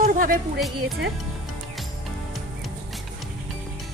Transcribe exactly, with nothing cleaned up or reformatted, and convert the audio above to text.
ভাবে পুড়ে গিয়েছে।